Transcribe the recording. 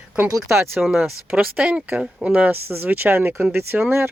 Комплектація у нас простенька, у нас звичайний кондиціонер.